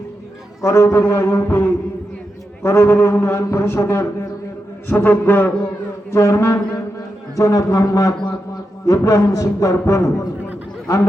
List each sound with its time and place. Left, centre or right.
0.6 s a man's voice: left
4.9 s a man's voice: left
6.1 s speech: left